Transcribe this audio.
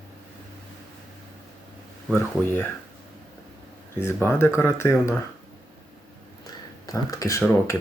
Вверху є різьба декоративна. Так, таке широке.